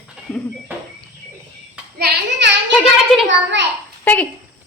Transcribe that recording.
ತೆಗಿ ಮಚ್ಚಿನಿ. ತೆಗಿ.